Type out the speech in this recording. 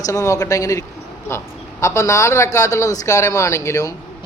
ചെന്ന് നോക്കട്ടെ എങ്ങനെ ഇരിക്കും. അപ്പം 4 റക്കാത്തുള്ള നിസ്കാരമാണെങ്കിലും.